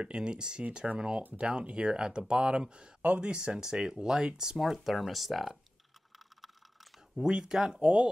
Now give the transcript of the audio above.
In the C terminal down here at the bottom of the Sensi Lite Smart Thermostat. We've got all